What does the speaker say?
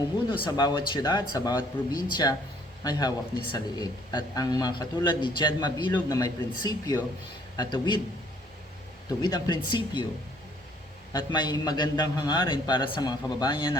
Pamumuno sa bawat syudad, sa bawat probinsya ay hawak ni Saliig. At ang mga katulad ni Jed Mabilog na may prinsipyo at tuwid, tuwid ang prinsipyo at may magandang hangarin para sa mga kababayan.